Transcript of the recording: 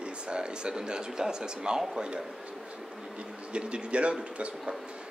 Et ça donne des résultats, c'est assez marrant, quoi. Il y a l'idée du dialogue de toute façon, quoi.